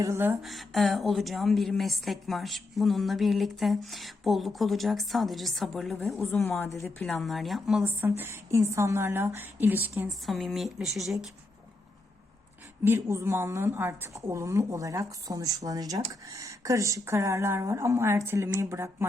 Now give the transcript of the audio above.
Başarılı olacağım bir meslek var. Bununla birlikte bolluk olacak. Sadece sabırlı ve uzun vadede planlar yapmalısın. İnsanlarla ilişkin samimiyetleşecek. Bir uzmanlığın artık olumlu olarak sonuçlanacak. Karışık kararlar var ama ertelemeyi bırakmak.